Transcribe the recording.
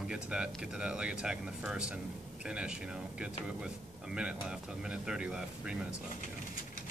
Get to that leg attack in the first and finish. You know, get to it with a minute left, a minute 30 left, 3 minutes left. You know.